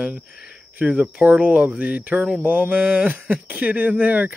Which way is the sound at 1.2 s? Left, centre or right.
Right.